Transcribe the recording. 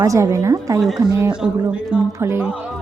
যাবে না, তাই ওখানে ওগুলো ফলের।